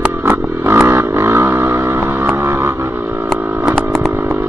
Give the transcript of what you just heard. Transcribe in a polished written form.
(no speech)